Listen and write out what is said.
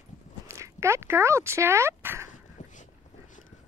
Good girl, Chip.